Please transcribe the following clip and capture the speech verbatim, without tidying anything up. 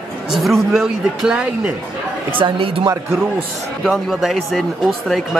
Ze vroegen: wil je de kleine? Ik zeg: nee, doe maar groot. Ik weet niet wat dat is in Oostenrijk.